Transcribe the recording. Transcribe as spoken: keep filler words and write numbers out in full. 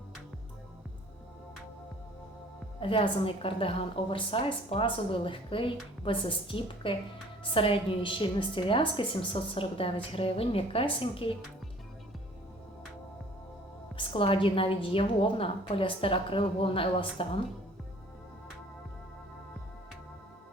В'язаний кардиган оверсайз, базовий, легкий, без застібки, середньої щільності в'язки сімсот сорок дев'ять гривень, м'якесенький. В складі навіть є вовна, поліестер, акрил, вовна, еластан.